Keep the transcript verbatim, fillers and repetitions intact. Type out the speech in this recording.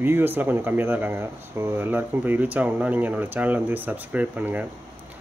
வியூவர்ஸ்லாம் கொஞ்சம் கம்மியாக தான் இருக்காங்க. ஸோ எல்லாருக்கும் போய் ரீச் ஆகணும்னா நீங்கள் என்னோடய சேனலை வந்து சப்ஸ்கிரைப் பண்ணுங்கள்.